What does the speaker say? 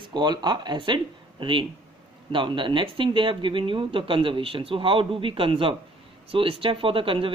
Called a acid rain. Now the next thing they have given you the conservation. So how do we conserve? So step for the conservation.